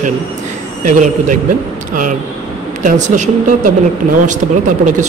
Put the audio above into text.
এগুলো একটু দেখবেন। আর ট্রান্সলেশনটা তেমন একটা নাও আসতে পারে, তারপরে কিছু।